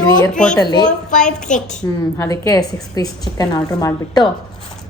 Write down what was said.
ಏರ್ಪೋರ್ಟಲ್ಲಿ. 4, 5, 6. ಅದಕ್ಕೆ 6 piece chicken order ಮಾಡಿಬಿಟ್ಟು.